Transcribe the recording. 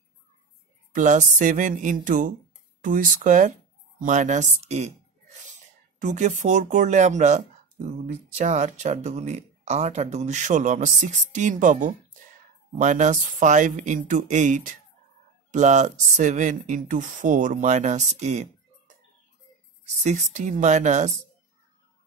plus seven into two square minus a। টুকে four করলে আমরা দুগুনি চার, চার দুগুনি আট, আট দুগুনি 16, আমরা 16 পাবো, minus five into eight plus seven into four minus a। 16 minus।